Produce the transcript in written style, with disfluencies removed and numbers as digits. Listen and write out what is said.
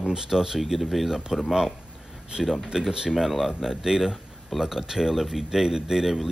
Stuff so you get the videos I put them out. See what I'm thinking, see I'm analyzing that data. But like I tell every day, the data.